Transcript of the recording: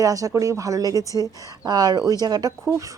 আশা করি ভালো লেগেছে। আর ওই জায়গাটা খুব।